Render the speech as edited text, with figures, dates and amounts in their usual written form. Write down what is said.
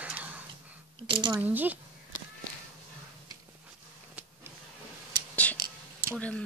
이거 아니지? 오랜만에.